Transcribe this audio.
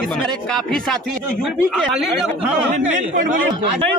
इसमें काफी साथी जो यूपी के।